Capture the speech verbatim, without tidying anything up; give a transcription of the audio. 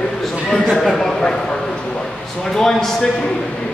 So I go and stick it.